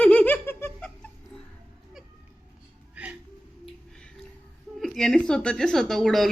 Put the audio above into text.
याने स्वतःचे स्वतः उडवले.